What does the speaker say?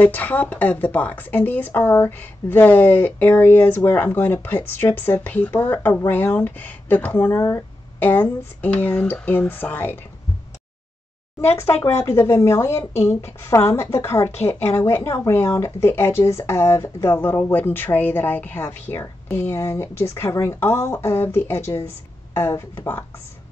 The top of the box, and these are the areas where I'm going to put strips of paper around the corner ends and inside. Next, I grabbed the Vermilion ink from the card kit and I went around the edges of the little wooden tray that I have here and just covering all of the edges of the box.